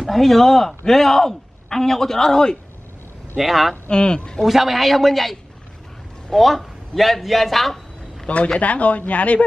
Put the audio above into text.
Thấy chưa? Ghê không? Ăn nhau ở chỗ đó thôi. Vậy hả? Ừ. Ủa sao mày hay thông minh vậy? Ủa giờ sao? Rồi giải tán thôi, nhà đi về.